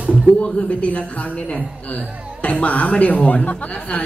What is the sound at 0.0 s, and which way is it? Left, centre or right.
Music, right.